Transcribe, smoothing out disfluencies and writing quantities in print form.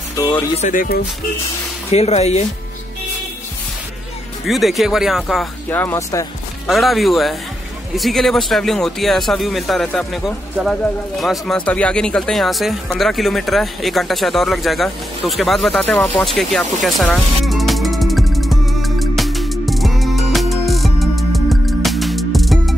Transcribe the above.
तो और इसे देखो खेल रहा है ये। व्यू देखिए एक बार यहाँ का, क्या मस्त है, तगड़ा व्यू है। इसी के लिए बस ट्रैवलिंग होती है, ऐसा व्यू मिलता रहता है अपने को। चला जा। मस्त मस्त। अभी आगे निकलते हैं यहाँ से, 15 किलोमीटर है, 1 घंटा शायद और लग जाएगा। तो उसके बाद बताते हैं वहाँ पहुँच के कि आपको कैसा रहा।